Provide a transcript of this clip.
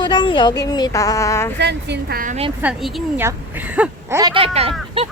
수정역입니다. 부산 진 다음에 부산 이긴역. 깔깔깔.